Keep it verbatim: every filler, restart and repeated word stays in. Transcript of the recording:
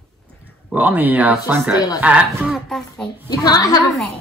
Well, on the uh, Funko app, You can't have a